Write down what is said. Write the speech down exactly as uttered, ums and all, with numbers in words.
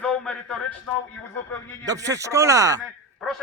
Merytoryczną i uzupełnieniem Do jej przedszkola! proponujemy. Proszę.